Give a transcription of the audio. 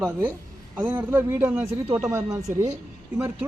அதே நேரத்தில் வீடாக இருந்தாலும் சரி, தோட்டமாக இருந்தாலும் சரி, இது மாதிரி.